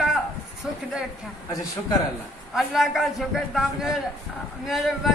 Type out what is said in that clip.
सुख देखा। अच्छा, शुक्र अल्लाह। अल्लाह का शुक्र था। मेरे।